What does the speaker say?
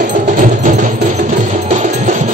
(no speech)